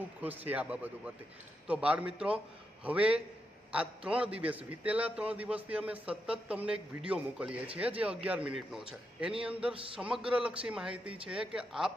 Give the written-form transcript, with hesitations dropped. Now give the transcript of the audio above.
ખૂબ ખુશ છીએ આ બાબત ઉપરથી. તો બાળ મિત્રો, હવે આ 3 દિવસ, વીતેલા 3 દિવસથી અમે સતત તમને એક વિડીયો મોકલીએ છીએ જે 11 મિનિટનો છે. એની અંદર સમગ્રલક્ષી માહિતી છે કે આપ.